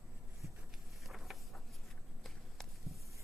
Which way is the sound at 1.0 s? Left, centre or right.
Centre.